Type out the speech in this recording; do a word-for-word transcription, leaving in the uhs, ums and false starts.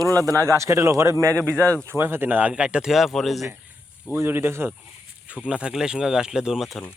কোনো লাগতো না, গাছ কেটে লো, পরে মেঘে ভিজা সময় পাতি না, আগে কাটটা থুয়া পরে যে ওই জড়ি দেখছো শুকনা থাকলে সঙ্গে গাছলে দৌড় মারতে।